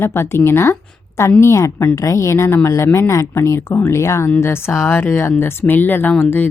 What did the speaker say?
பார்த்தீங்கன்னா தண்ணி ஆட் பண்ணுறேன். ஏன்னா நம்ம லெமன் ஆட் பண்ணியிருக்கோம் இல்லையா, அந்த சாறு அந்த ஸ்மெல்லெல்லாம் வந்து.